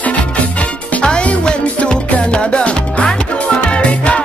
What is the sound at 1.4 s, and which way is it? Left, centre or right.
Music, left.